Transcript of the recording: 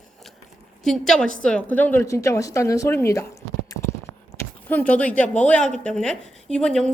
진짜 맛있어요. 그 정도로 진짜 맛있다는 소리입니다. 그럼 저도 이제 먹어야 하기 때문에 이번 영상.